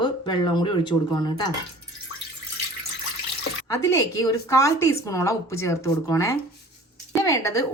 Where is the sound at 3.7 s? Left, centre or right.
Centre.